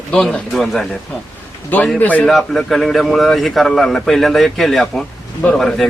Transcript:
दोन झाले. दोन झाले. दोन पहिलं आपलं कलिंगड्यामुळं हे करायला लागलं नाही. पहिल्यांदा एक केले आपण. परत.